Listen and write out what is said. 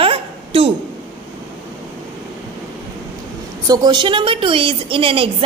2. So question number 2 is, in an